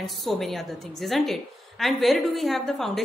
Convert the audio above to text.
And so many other things, isn't it? And where do we have the foundation?